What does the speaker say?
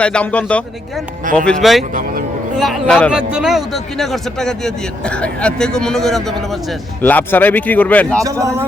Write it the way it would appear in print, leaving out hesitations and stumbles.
তাই দাম কম তো মফিজ ভাই? লাভ লাগতো না, ও তো কিনা খরচের টাকা দিয়ে দিয়ে আর থেকে মনে করেন তো বলে শেষ। লাভ ছাড়াই বিক্রি করবেন?